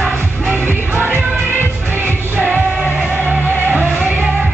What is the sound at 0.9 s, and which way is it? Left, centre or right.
Music, left.